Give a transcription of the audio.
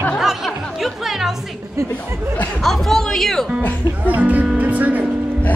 Now you play and I'll sing. I'll follow you. Keep singing.